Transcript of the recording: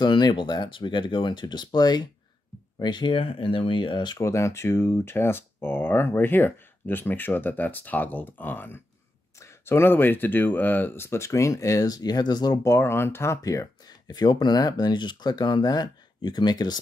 So enable that. So we got to go into display right here, and then we scroll down to taskbar right here. Just make sure that that's toggled on. So another way to do a split screen is you have this little bar on top here. If you open an app and then you just click on that, you can make it a